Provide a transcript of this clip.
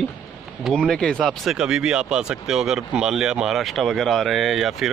घूमने के हिसाब से कभी भी आप आ सकते हो, अगर मान लिया महाराष्ट्र वगैरह आ रहे हैं या फिर।